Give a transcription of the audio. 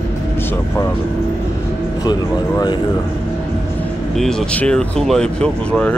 So I probably put it like right here. These are cherry Kool-Aid pickles right here.